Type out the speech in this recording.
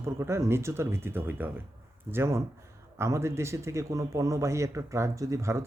সম্পর্কটা ন্যায্যতার ভিত্তিতে হইতে হবে। যেমন আমাদের দেশে থেকে কোনো পণ্যবাহী একটা ট্রাক যদি ভারত